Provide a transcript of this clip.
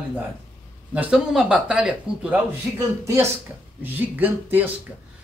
Nós estamos numa batalha cultural gigantesca, gigantesca.